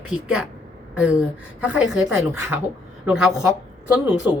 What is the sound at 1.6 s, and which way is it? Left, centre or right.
A woman's voice, centre.